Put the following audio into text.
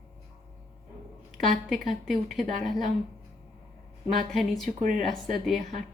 কাঁদতে কাঁদতে উঠে দাঁড়ালাম, মাথা নিচু করে রাস্তা দিয়ে।